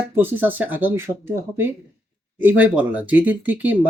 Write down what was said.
Process আছে, আগামী সপ্তাহে হবে, এইভাবে বলা না। যেদিন থেকে।